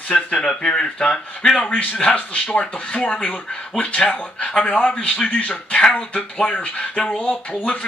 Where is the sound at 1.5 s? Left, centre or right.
Left.